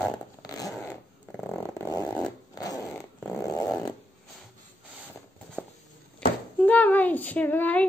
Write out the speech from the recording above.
Dawajcie like.